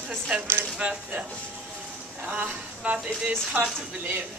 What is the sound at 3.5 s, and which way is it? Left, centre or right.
Speech, right.